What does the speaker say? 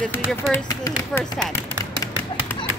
This is your first time.